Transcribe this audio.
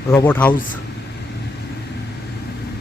Robot house.